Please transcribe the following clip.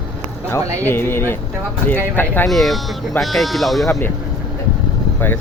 เอา นี่ นี่ ทางนี้หมักไก่กินเหล้าอยู่ครับนี่ ไป